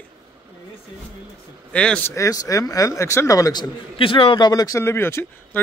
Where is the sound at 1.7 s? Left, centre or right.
Centre.